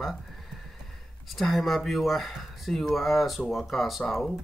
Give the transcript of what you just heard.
Style မှာ POI CUR ဆို cursor ကို